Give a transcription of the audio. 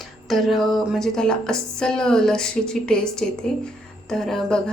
तर म्हणजे त्याला अस्सल लस्सीची टेस्ट येते. तर बघा.